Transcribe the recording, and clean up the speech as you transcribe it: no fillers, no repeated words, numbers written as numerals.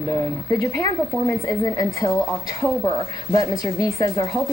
The Japan performance isn't until October, but Mr. V says they're hoping.